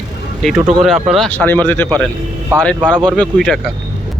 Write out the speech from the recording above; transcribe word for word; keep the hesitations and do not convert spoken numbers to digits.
এই টোটো করে আপনারা শালিমার যেতে পারেন। পার হেড ভাড়া পড়বে কুড়ি টাকা।